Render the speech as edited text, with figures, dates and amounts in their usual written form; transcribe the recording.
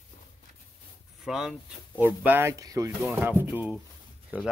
Front or back, so you don't have to. So